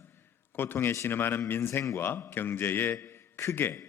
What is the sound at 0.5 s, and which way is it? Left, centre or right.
A man's voice, left.